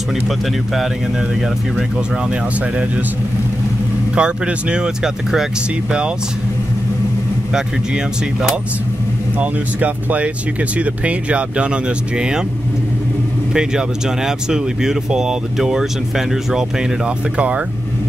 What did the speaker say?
When you put the new padding in there, they got a few wrinkles around the outside edges. Carpet is new. It's got the correct seat belts, factory GM seat belts, all new scuff plates. You can see the paint job done on this jamb. Paint job is done absolutely beautiful. All the doors and fenders are all painted off the car.